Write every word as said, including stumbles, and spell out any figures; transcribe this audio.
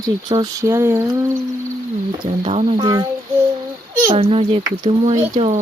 Chỉ cho xía đi chẳng đau nó gì còn nó gì của tôi mua cho.